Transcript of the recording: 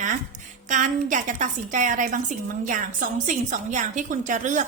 นะการอยากจะตัดสินใจอะไรบางสิ่งบางอย่างสองสิ่งสองอย่างที่คุณจะเลือก